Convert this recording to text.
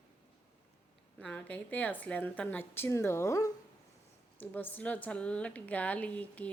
నాకైతే అసలు ఎంత నచ్చిందో బస్సులో చల్లటి గాలికి.